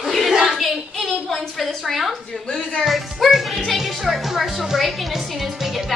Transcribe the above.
You did not gain any points for this round. You're losers. We're going to take a short commercial break, and as soon as we get back,